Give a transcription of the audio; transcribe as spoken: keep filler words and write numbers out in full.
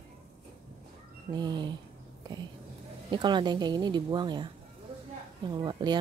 Nih, oke. Ini kalau ada yang kayak gini dibuang ya. Yang luar liar.